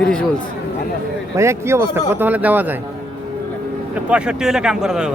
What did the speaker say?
30 বলছে। ভাইয়া কি অবস্থা, কত হলে দেওয়া যায়? 65 হলে কাম করা যাবে।